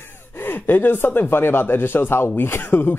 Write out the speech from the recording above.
It's just something funny about that. It just shows how weak Luke